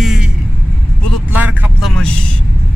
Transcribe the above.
Bulutlar kaplamış.